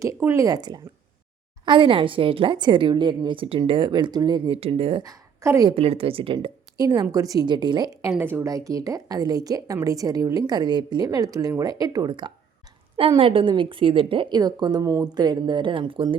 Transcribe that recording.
ഉള്ളി കാച്ചലാണ്. അതിനാവശ്യമായിട്ടുള്ള ചെറിയുള്ളി അരിഞ്ഞ് വെച്ചിട്ടുണ്ട്, വെളുത്തുള്ളി അരിഞ്ഞിട്ടുണ്ട്, കറിവേപ്പില എടുത്ത് വെച്ചിട്ടുണ്ട്. ഇനി നമുക്കൊരു ചീഞ്ചട്ടിയിൽ എണ്ണ ചൂടാക്കിയിട്ട് അതിലേക്ക് നമ്മുടെ ഈ ചെറിയുള്ളിയും കറിവേപ്പിലയും വെളുത്തുള്ളിയും കൂടെ ഇട്ട് കൊടുക്കാം. നന്നായിട്ടൊന്ന് മിക്സ് ചെയ്തിട്ട് ഇതൊക്കെ ഒന്ന് മൂത്ത് വരുന്നവരെ നമുക്കൊന്ന്